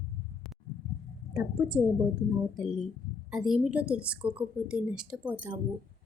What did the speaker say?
తప్పు చేయబోతున్నావు తల్లి. అదేమిటో తెలుసుకోకపోతే నష్టపోతావు.